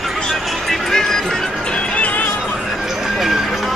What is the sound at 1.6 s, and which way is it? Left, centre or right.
Music, left.